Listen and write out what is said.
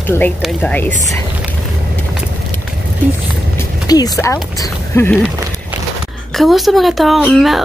Later, guys. Peace. Peace out. Kamusta mga tao?